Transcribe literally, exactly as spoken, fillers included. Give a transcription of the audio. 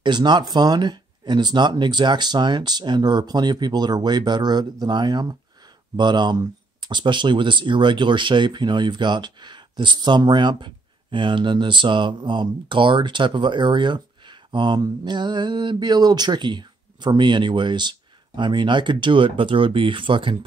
It's not fun, and it's not an exact science, and there are plenty of people that are way better at it than I am. But um, especially with this irregular shape, you know, you've got this thumb ramp and then this uh, um, guard type of area. Um, yeah, it'd be a little tricky for me anyways. I mean, I could do it, but there would be fucking